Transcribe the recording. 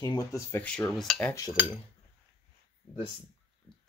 Came with this fixture was actually this